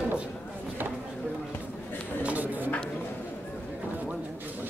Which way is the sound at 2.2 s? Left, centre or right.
Right.